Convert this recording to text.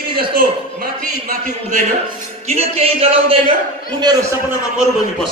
जस्तो माथि माथि उड्दैन, किन केही जलाउँदैन? उनीहरू सपनामा मरुभूमि।